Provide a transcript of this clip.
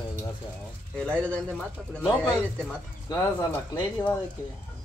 Gracias a Dios. El aire también te mata, porque no hay aire te mata. Gracias a la Clary, va, de que.